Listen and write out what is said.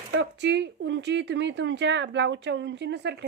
टकची उंची तुम्ही तुमच्या ब्लाऊजच्या उंचीनुसार.